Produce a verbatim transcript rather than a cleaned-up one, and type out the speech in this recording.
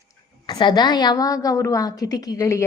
ಸದಾ ಯಾವಾಗ ಅವರು ಆ ಕಿಟಕಿಗಳಿಗೆ.